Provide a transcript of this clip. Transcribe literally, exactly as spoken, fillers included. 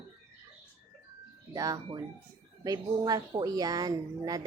Dahon. May bunga po yan na.